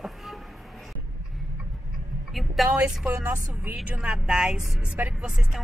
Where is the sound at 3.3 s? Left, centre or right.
Right.